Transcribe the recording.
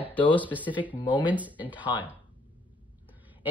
At those specific moments in time.